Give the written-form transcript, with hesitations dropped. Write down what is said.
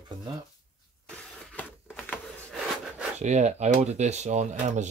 Open that. So yeah, I ordered this on Amazon.